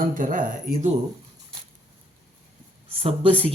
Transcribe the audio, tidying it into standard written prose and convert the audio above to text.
ನಂತರ ಇದು ಸಬ್ಬಸಿಗೆ.